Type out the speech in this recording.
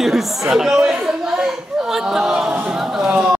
You suck. What the?